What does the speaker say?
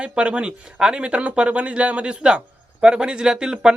आहे परभणी. आणि मित्रांनो, परभणी जिल्ह्यामध्ये सुद्धा परभणी जिल्ह्यातील